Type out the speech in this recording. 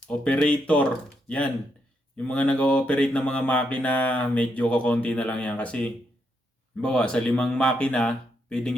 Operator, yan. Yung mga nag-ooperate ng mga makina, medyo kokonti na lang yan kasi halimbawa sa limang makina, pwedeng